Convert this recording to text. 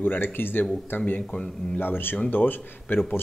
Configurar Xdebug también con la versión 2, pero por